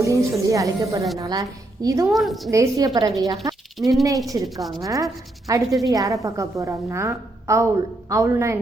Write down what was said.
அப்படின்னு சொல்லி அழைக்கப்படுறதுனால இதுவும் தேசிய பறவையாக நிர்ணயிச்சிருக்காங்க. அடுத்தது யாரை பார்க்க போகிறோம்னா அவுல். அவுல்னா